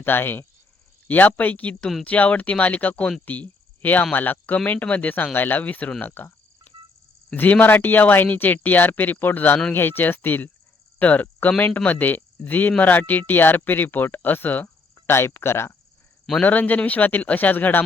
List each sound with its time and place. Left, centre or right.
0.0 s speech: left
3.2 s cricket: left
4.1 s speech: left
7.3 s speech: left
16.4 s speech: left